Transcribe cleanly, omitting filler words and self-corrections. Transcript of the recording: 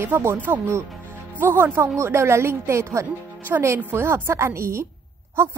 Và 4 phòng ngự. Vũ hồn phòng ngự đều là linh tê thuẫn, cho nên phối hợp rất ăn ý. Hoắc.